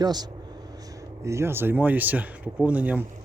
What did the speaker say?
Час. І я займаюся поповненням.